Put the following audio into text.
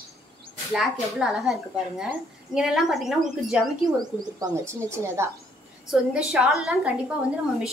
Black எவ்வளோ அழகாக இருக்குது பாருங்க. இங்கெல்லாம் பார்த்தீங்கன்னா உங்களுக்கு ஜமிக்கி ஒர்க் கொடுத்துருப்பாங்க சின்ன சின்னதாக. ஸோ இந்த ஷால்லாம் கண்டிப்பாக வந்து நம்ம.